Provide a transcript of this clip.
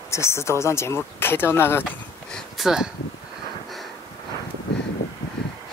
这石头上全部刻着那个字。